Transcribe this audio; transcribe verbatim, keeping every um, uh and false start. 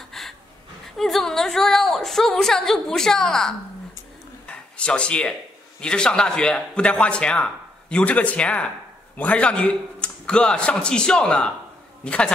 你怎么能说让我说不上就不上了？小西，你这上大学不得花钱啊？有这个钱，我还让你哥上技校呢。你看咱。